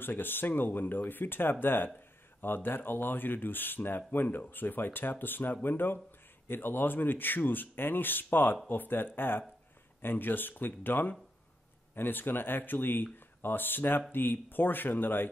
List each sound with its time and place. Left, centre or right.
0.0 s speech: left